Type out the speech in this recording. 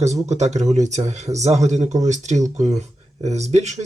Звуку так регулюється за годинниковою стрілкою, збільшується.